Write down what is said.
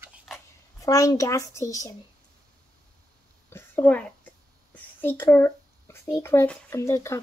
Flying gas station. Threat. Secret undercover.